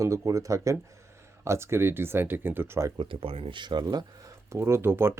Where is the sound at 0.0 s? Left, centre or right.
Right.